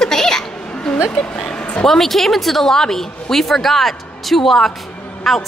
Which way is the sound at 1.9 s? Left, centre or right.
Centre.